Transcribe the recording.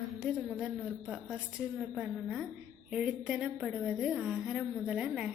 வந்து இது முதல் நூற்பா. ஃபஸ்ட்டு நூற்பா என்னென்னா, எழுத்தெனப்படுவது அகர முதல.